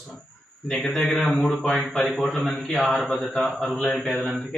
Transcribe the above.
దగ్గర దగ్గర 3.10 కోట్ల మందికి ఆహార భద్రత అర్హులైన పేదలందరికీ.